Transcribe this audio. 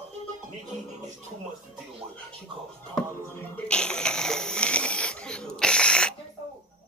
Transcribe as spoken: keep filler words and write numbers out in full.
Nikki is too much to deal with. She causes problems everywhere she goes. Okay, so.